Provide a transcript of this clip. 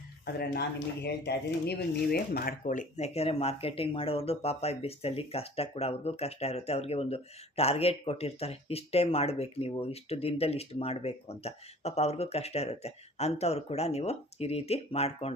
ಆದರೆ ನಾನು ನಿಮಗೆ ಹೇಳ್ತಾ ಇದ್ದೀನಿ, ನೀವು ನೀವೇ ಮಾಡ್ಕೊಳ್ಳಿ. ಯಾಕೆಂದರೆ ಮಾರ್ಕೆಟಿಂಗ್ ಮಾಡೋರ್ದು ಪಾಪ ಬಿಸಿಲಲ್ಲಿ ಕಷ್ಟ ಕೂಡ, ಅವ್ರಿಗೂ ಕಷ್ಟ ಇರುತ್ತೆ. ಅವ್ರಿಗೆ ಒಂದು ಟಾರ್ಗೆಟ್ ಕೊಟ್ಟಿರ್ತಾರೆ, ಇಷ್ಟೇ ಮಾಡಬೇಕು ನೀವು, ಇಷ್ಟು ದಿನದಲ್ಲಿ ಇಷ್ಟು ಮಾಡಬೇಕು ಅಂತ. ಪಾಪ ಅವ್ರಿಗೂ ಕಷ್ಟ ಇರುತ್ತೆ. ಅಂಥವ್ರು ಕೂಡ ನೀವು ಈ ರೀತಿ ಮಾಡ್ಕೊಂಡು.